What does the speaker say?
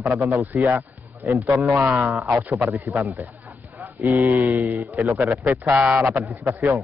Campeonato de Andalucía en torno a 8 participantes. Y en lo que respecta a la participación